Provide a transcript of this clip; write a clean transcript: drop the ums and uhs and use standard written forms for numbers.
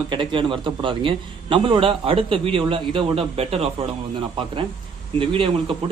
கிடைக்கலன்னு வருத்தப்படாதீங்க. நம்மளோட அடுத்த வீடியோவில் இதை விட பெட்டர் ஆஃபரோட உங்களை வந்து நான் பார்க்குறேன். இந்த வீடியோ உங்களுக்கு.